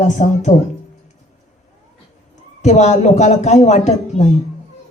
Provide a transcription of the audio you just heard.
सांगतो तेव्हा लोकाला काही वाटत नाही.